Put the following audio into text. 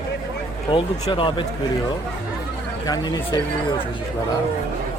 Oldukça rağbet görüyor. Kendini sevdiriyor çocuklara.